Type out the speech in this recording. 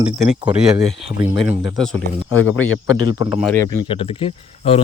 தண்ணி குறையாது அப்படிங்கிற மாதிரி நம்ம இந்த இடத்துல சொல்லியிருந்தோம். அதுக்கப்புறம் எப்போ ட்ரில் பண்ணுற மாதிரி அப்படின்னு கேட்டதுக்கு அவர்.